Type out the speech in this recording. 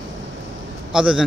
Other than